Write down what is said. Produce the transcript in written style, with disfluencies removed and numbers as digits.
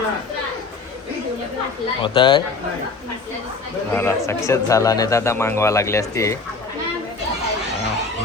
होत आहे, झाला, सक्सेस झाला. नाही तर आता मागवा लागली असती.